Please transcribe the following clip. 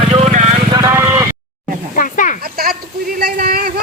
કાસા. આ તાત પૂરી લઈને આવ્યા.